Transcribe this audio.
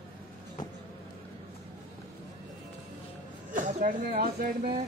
Side में, side में।